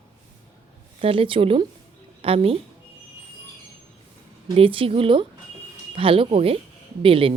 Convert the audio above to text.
তাহলে চলুন আমি লেচিগুলো ভালো করে বেলে নিই।